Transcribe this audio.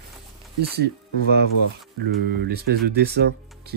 Ici, on va avoir l'espèce de dessin qui